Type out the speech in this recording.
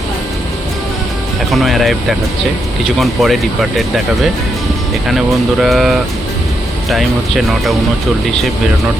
এখনও অ্যারাইভ দেখাচ্ছে, কিছুক্ষণ পরে ডিপার্টেড দেখাবে। এখানে বন্ধুরা টাইম হচ্ছে 9:39-এ বেরোনোর।